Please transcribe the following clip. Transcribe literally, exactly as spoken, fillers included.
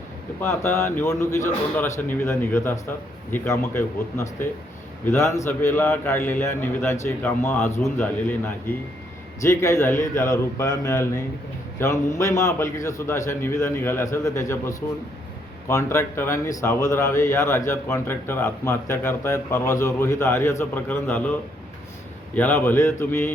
ते पण आता निवडणुकीच्या तोंडावर अशा निविदा निघत असतात, ही कामं काही होत नसते. विधानसभेला काढलेल्या निविदांचे कामं अजून झालेले नाही. जे काही झाले त्याला रुपया मिळाला नाही. त्यामुळे मुंबई महापालिकेच्या सुद्धा अशा निविदा निघाल्या असेल तर त्याच्यापासून कॉन्ट्रॅक्टरांनी सावध राहावे. या राज्यात कॉन्ट्रॅक्टर आत्महत्या करतायत. परवा जो रोहित आर्याचं प्रकरण झालं, याला भले तुम्ही.